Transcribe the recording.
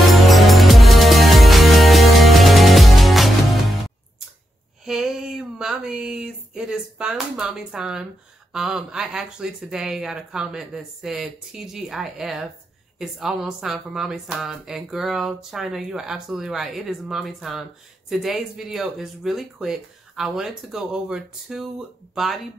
Hey mommies, it is finally mommy time. I actually today got a comment that said TGIF, it's almost time for mommy time. And girl, China, you are absolutely right. It is mommy time. Today's video is really quick. I wanted to go over two body